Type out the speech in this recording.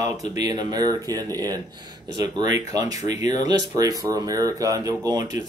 To be an American, and it's a great country here. And let's pray for America. And they're going to.